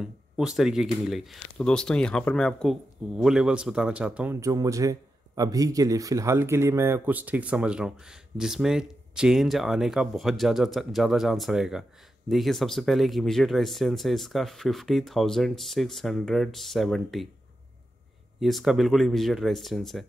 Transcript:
उस तरीके की नहीं लगी। तो दोस्तों यहाँ पर मैं आपको वो लेवल्स बताना चाहता हूँ जो मुझे अभी के लिए, फ़िलहाल के लिए मैं कुछ ठीक समझ रहा हूँ, जिसमें चेंज आने का बहुत ज़्यादा ज़्यादा चांस रहेगा। देखिए सबसे पहले एक इमीडिएट रेजिस्टेंस है इसका 50,670, ये इसका बिल्कुल इमीडिएट रेजिस्टेंस है।